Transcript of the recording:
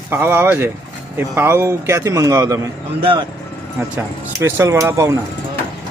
પાવ આવે છે, એ પાવ ક્યાંથી મંગાવો તમે? અમદાવાદ. અચ્છા, સ્પેશિયલ વડાપાવના.